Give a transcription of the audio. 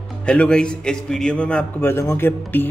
hello guys, इस video में मैं आपको बताऊंगा कि आप टी